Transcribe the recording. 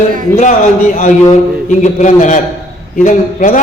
இந்திரா காந்தி ஆகியோர் இங்கு பிறந்தனர். இதன் பிரதான